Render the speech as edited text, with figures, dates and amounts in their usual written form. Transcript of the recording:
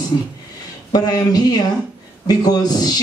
But I am here because she